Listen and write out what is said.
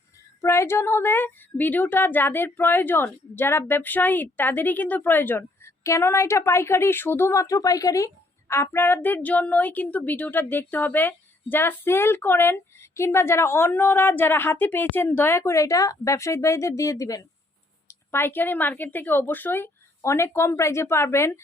প্রয়োজন হলে ভিডিওটা যাদের প্রয়োজন, যারা ব্যবসায়ী তাদেরই কিন্তু প্রয়োজন, কেননা এটা পাইকারি, শুধুমাত্র পাইকারি, আপনাদের জন্যই কিন্তু ভিডিওটা দেখতে হবে। যারা সেল করেন কিংবা যারা অন্যরা যারা হাতে পেয়েছেন, দয়া করে এটা ব্যবসায়ী ভাইদের দিয়ে দিবেন। পাইকারি মার্কেট থেকে অবশ্যই অনেক কম প্রাইজে পারবেন।